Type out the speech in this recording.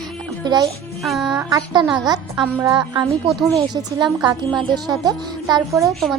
প্রায় 8টা নাগাদ আমি প্রথমে এসেছিলাম কাকিমাদের সাথে, তারপরে তোমাদের।